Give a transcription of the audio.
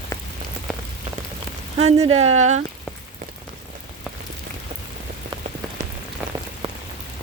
하늘아.